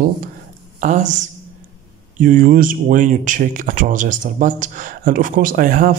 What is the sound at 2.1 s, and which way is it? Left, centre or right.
Speech, right.